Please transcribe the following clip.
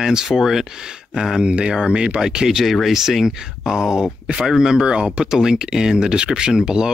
For it. They are made by KJRacing. If I remember, I'll put the link in the description below.